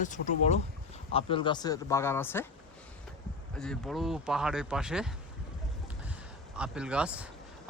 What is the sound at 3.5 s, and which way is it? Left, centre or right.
Speech, centre.